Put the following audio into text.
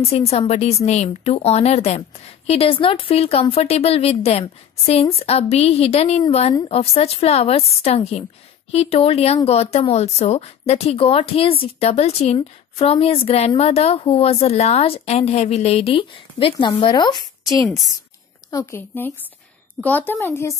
In somebody's name to honor them. He does not feel comfortable with them since a bee hidden in one of such flowers stung him. He told young Gautam also that he got his double chin from his grandmother, who was a large and heavy lady with number of chins. Okay, next. Gautam and his